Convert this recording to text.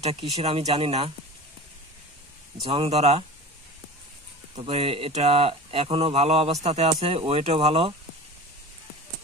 এটা কিসের আমি জানি না, জং ধরা। তবে এটা এখনো ভালো অবস্থাতে আছে, ওয়েটও ভালো।